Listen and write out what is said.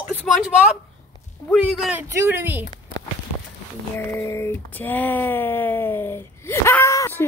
SpongeBob, what are you gonna do to me? You're dead. Ah!